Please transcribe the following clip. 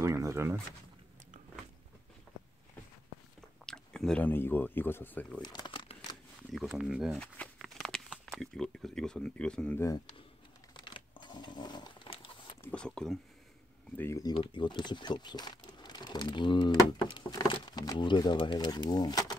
옛날에는 이거 썼어요. 이거 썼는데 이거 썼는데 이거 썼거든. 근데 이것도 쓸 필요 없어. 그냥 물에다가 해가지고.